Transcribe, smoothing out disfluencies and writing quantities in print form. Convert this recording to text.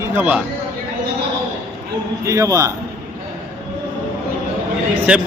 কি খাবা? কি খাবা? সেব।